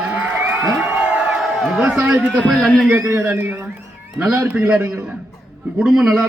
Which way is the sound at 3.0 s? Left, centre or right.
Right.